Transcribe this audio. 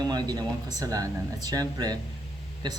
Mga ginawang kasalanan. At syempre,